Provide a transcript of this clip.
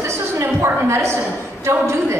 This is an important medicine. Don't do this.